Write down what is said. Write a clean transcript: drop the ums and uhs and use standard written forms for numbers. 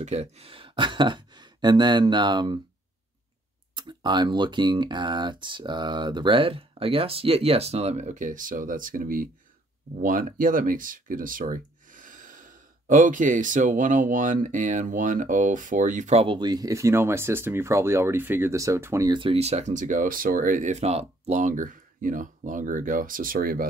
Okay. And then I'm looking at the red, I guess. Yeah, yes, no, that, okay, so that's going to be 1. Yeah, that makes goodness, sorry. Okay, so 101 and 104. You probably, if you know my system, you probably already figured this out 20 or 30 seconds ago, so if not longer, you know, longer ago. So sorry about